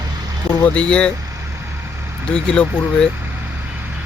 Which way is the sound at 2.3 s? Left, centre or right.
Centre.